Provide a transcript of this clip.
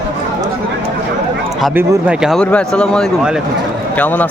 হাবিবুর ভাইকে। হাবিবুর ভাই, আসসালামু আলাইকুম। ওয়ালাইকুম সালাম। কেমন?